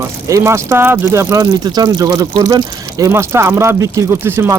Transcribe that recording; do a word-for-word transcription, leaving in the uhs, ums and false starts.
এই মাছটা যদি আপনারা নিতে চান যোগাযোগ করবেন। এই মাছটা আমরা বিক্রি করতেছি।